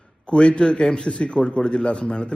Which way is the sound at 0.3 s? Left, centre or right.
Left.